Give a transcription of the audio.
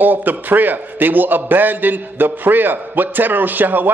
Off the prayer. They will abandon the prayer. وَاتَّبَعُوا.